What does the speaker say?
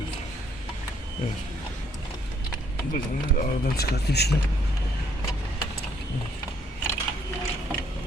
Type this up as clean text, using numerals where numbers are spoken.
Evet. Buradan aradan çıkartayım şunu.